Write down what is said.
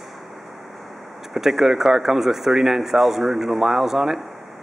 This particular car comes with 39,000 original miles on it.